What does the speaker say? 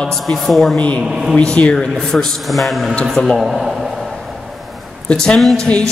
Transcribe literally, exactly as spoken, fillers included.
Before me, we hear in the first commandment of the law. The temptation